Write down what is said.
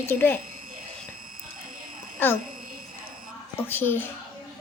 จริงด้วย เออ โอเค